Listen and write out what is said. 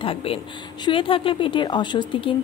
থাকবেন। শুয়ে থাকলে পেটের অস্বস্তি কিন্তু।